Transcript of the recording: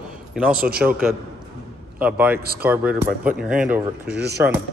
You can also choke a bike's carburetor by putting your hand over it, because you're just trying to